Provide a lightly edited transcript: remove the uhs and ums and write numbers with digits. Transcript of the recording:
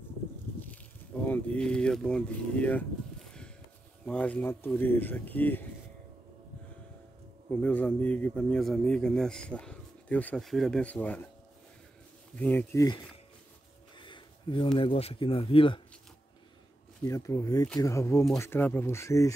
Bom dia, bom dia. Mais natureza aqui com meus amigos e para minhas amigas nessa terça-feira abençoada. Vim aqui ver um negócio aqui na vila e aproveito e já vou mostrar para vocês.